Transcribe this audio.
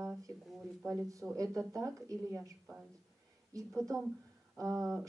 Фигуре, по лицу. Это так или я ошибаюсь? И потом,